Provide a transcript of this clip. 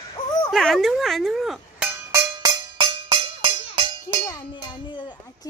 ल हानिदेऊ न, हानिदेऊ न। केले हान्ने हान्ने?